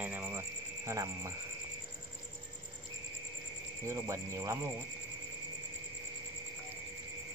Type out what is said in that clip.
Này nè mọi người, nó nằm dưới lục bình nhiều lắm luôn á.